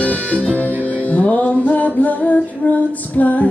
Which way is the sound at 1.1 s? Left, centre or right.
Left.